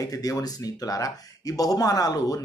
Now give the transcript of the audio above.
అయితే దేవుని స్నేహితులారా, ఈ బహుమానాలు.